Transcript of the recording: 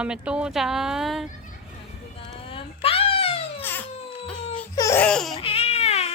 다음에 또 오자. 빵!